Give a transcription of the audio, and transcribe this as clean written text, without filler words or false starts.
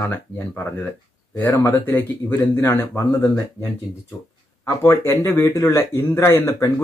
ഞാൻ പറഞ്ഞത്. വേറെ മതത്തിലേക്ക് ഇവരെന്തിനാണ് വന്നതെന്ന് ഞാൻ ചിന്തിച്ചു. അപ്പോൾ എന്റെ വീട്ടിലുള്ള ഇന്ദ്ര എന്ന പെൺകുട്ടി.